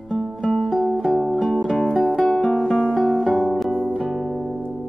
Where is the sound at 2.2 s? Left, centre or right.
Centre.